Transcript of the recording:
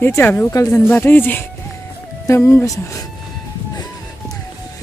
यो चाहिँ हाम्रो उकालो जाने बाटो, यो चाहिँ राम्रो छ।